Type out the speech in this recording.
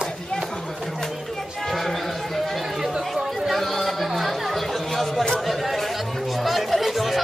Červené značení, která by měla odstartovat.